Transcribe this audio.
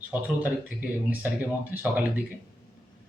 17 তারিখ থেকে 19 তারিখের মধ্যে সকালের দিকে।